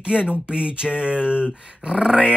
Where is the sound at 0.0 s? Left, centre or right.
Right.